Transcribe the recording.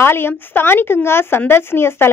ఆలయం స్థానికంగా సందర్శనీయ స్థలం.